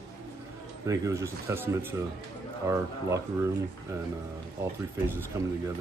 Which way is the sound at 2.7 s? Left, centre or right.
Centre.